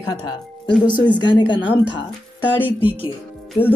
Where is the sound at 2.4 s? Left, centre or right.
Centre.